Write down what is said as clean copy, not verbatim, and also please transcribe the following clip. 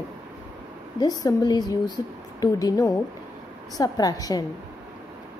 This symbol is used to denote subtraction.